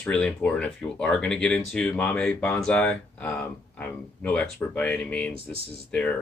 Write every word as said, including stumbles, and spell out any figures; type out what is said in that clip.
It's really important if you are gonna get into Mame Bonsai. Um, I'm no expert by any means. This is their